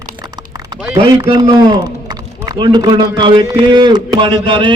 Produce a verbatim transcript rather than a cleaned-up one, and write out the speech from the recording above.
Bike ಅನ್ನು ಕೊಂಡುಕೊಂಡಂತ ವ್ಯಕ್ತಿ ಮಾಡಿದ್ದಾರೆ.